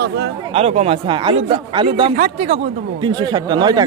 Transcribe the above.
আরো কম আছে। হ্যাঁ, আলুর দাম 60 টাকা পর্যন্ত। 360 টাকা, 9 টাকা।